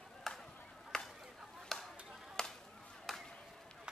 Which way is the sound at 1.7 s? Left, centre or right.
Centre.